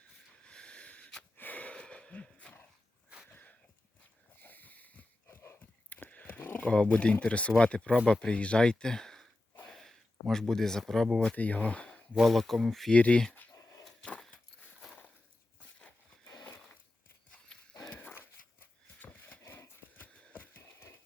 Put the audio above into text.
Кого буде інтересувати проба, приїжджайте. Може буде запробувати його волоком в ефірі.